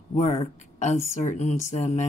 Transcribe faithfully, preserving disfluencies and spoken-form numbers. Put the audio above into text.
work a certain sim.